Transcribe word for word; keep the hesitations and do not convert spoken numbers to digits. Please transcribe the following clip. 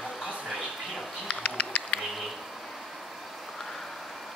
ข้อเสนออีกเพียบที่บูมินิ